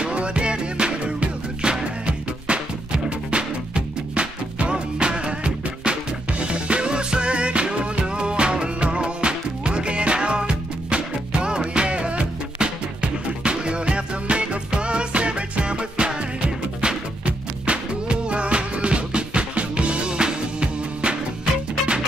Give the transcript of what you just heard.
Oh, Daddy made a real good try. Oh my. You said you knew all along we could work it out. Oh yeah. Do you have to make a fuss every time we fly? Ooh, I'm looking for clues.